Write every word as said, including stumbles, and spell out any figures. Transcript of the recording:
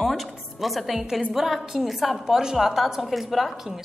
Onde você tem aqueles buraquinhos, sabe? Poros dilatados são aqueles buraquinhos.